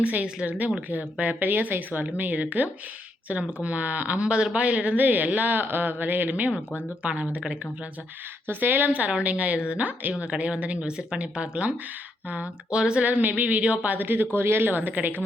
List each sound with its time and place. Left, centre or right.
0.4 s a woman's voice: right
8.4 s a woman's voice: right
8.9 s a woman's voice: right
12.7 s speech: centre
13.0 s speech: right
14.3 s speech: right